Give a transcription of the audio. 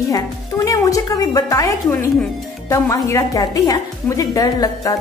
है, तूने मुझे कभी बताया क्यों नहीं? तब माहिरा कहती है, मुझे डर लगता।